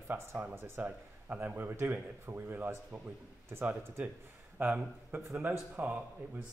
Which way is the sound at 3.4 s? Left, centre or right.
Right.